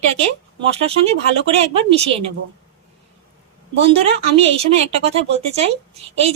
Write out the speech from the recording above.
এটাকে মশলার সঙ্গে ভালো করে একবার মিশিয়ে নেব। বন্ধুরা, আমি এই সময় একটা কথা বলতে চাই। এই।